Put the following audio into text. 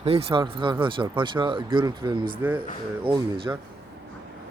Neyse artık arkadaşlar, Paşa görüntülerimizde olmayacak.